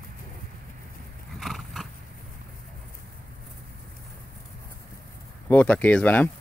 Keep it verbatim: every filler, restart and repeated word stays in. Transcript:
Volt a kézben, nem?